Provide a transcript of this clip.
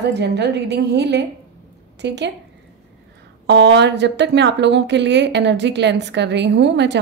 General reading ही लें, ठीक है। और जब तक मैं आप लोगों के लिए एनर्जी क्लेंस कर रही हूँ, मैं